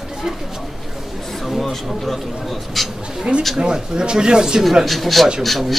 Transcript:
Якщо є четвертий, побачимо там.